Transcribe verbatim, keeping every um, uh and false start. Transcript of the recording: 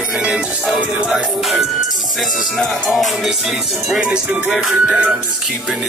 And just throw your life away. Success is not on this lease and rent is due every day. I'm just keeping it.